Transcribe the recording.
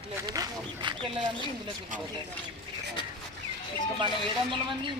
లేదు కదా, పిల్లలందరూ ఇందులోకి వెళ్ళిపోతారు. ఇంకా మనం 700 మంది.